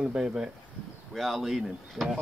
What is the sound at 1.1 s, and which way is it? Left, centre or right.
Speech, centre.